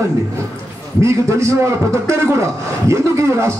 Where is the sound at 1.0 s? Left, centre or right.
Right.